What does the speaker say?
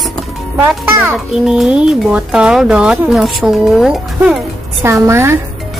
Botol. Dapat ini botol dot nyusu sama.